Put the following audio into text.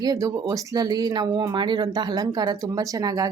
ಅದು ಹೊಸ್ಲಲ್ಲಿ ನಾವು ಮಾಡಿರೋಂಥ ಅಲಂಕಾರ ತುಂಬ ಚೆನ್ನಾಗಿ.